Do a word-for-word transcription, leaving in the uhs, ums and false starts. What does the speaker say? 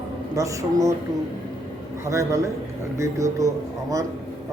ভারসাম্য একটু হারায় ফেলে। আর দ্বিতীয়ত আমার।